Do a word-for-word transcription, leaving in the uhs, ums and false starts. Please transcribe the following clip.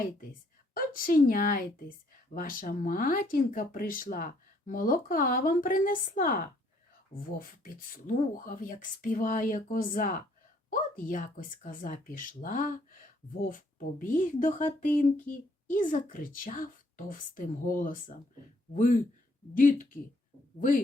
Одчиняйтесь, ваша матінка прийшла, молока вам принесла. Вовк підслухав, як співає коза. От якось коза пішла, вовк побіг до хатинки і закричав товстим голосом. Ви, дітки, ви.